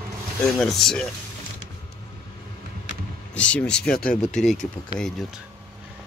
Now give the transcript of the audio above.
НРЦ. 75-я батарейка пока идет.